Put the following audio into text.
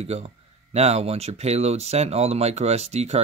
To go. Now, once your payload's sent, all the micro SD card